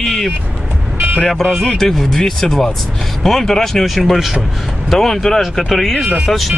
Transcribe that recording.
И преобразует их в 220. Но ампераж не очень большой. Того ампеража, который есть, достаточно.